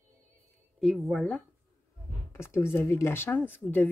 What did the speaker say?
Et voilà. Parce que vous avez de la chance, vous devez